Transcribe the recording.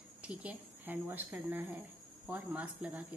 ठीक है, hand wash करना है और मास्क लगा के।